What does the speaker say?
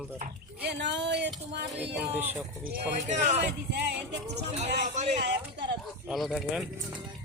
এরকম দৃশ্য খুবই কম দেখেছি। ভালো থাকবেন।